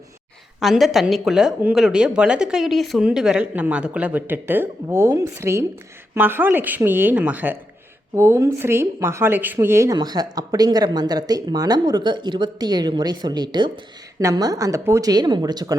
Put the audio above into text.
அந்த தண்ணிக்குள்ளே உங்களுடைய வலது கையுடைய சுண்டு விரல் நம்ம அதுக்குள்ளே விட்டுட்டு ஓம் ஸ்ரீம் மகாலட்சுமியே நமக, ஓம் ஸ்ரீம் மகாலட்சுமியே நமக அப்படிங்கிற மந்திரத்தை மனமுருக 27 முறை சொல்லிட்டு நம்ம அந்த பூஜையை நம்ம முடிச்சுக்கணும்.